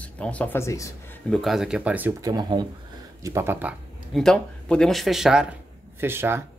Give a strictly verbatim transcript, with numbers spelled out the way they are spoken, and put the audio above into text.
Então é só fazer isso. No meu caso aqui apareceu porque é uma ROM de papapá. Então podemos fechar, fechar.